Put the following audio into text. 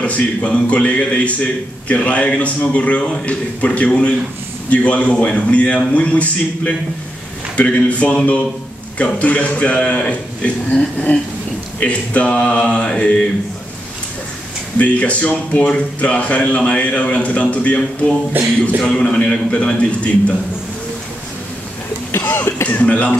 Recibir. Cuando un colega te dice que raya que no se me ocurrió, es porque uno llegó a algo bueno. Es una idea muy muy simple, pero que en el fondo captura esta dedicación por trabajar en la madera durante tanto tiempo e ilustrarlo de una manera completamente distinta. Esto es una lámpara.